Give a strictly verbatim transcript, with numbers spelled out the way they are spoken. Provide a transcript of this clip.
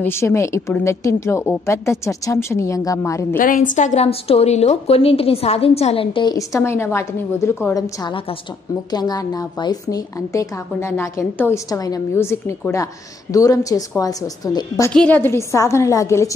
విషయమే ఇప్పుడు నెట్టింట్లో ఓ పెద్ద చర్చాంశనీయంగా మారింది. తన ఇన్స్టాగ్రామ్ స్టోరీలో కొన్నింటిని సాధించాలంటే ఇష్టమైన వాటిని వదులుకోవడం చాలా కష్టం. ముఖ్యంగా నా వైఫ్ ని, అంతేకాకుండా నాకెంతో ఇష్టమైన మ్యూజిక్ ని కూడా దూరం చేసుకోవాల్సి వస్తుంది. భగీరథుడి సాధనలా గెలిచి.